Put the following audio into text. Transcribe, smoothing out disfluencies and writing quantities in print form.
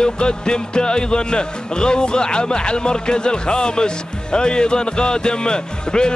يقدم أيضا غوغعة مع المركز الخامس، أيضا قادم.